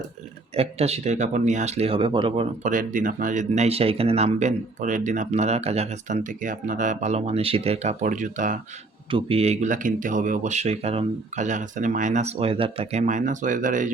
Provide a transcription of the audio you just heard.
একটা শীতের কাপড় নিয়ে আসলেই হবে। পরের দিন আপনারা যেদিন আইসা এখানে নামবেন, পরের দিন আপনারা কাজাখস্তান থেকে আপনারা ভালো মানের শীতের কাপড়, জুতা, টুপি এইগুলা কিনতে হবে অবশ্যই, কারণ কাজাখস্তানে মাইনাস ওয়েদার থাকে। মাইনাস ওয়েদার এই।